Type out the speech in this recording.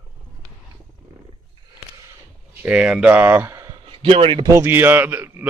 And get ready to pull the